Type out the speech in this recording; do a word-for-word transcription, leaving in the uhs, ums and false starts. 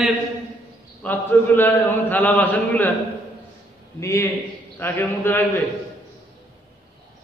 পাত্রগুলা এবং থালা বাসনগুলা নিয়ে তাকের মধ্যে রাখবে।